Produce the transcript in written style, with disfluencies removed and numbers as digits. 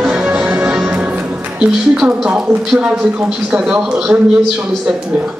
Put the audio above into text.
Il fut un temps où pirates et conquistadors régnaient sur les sept mers.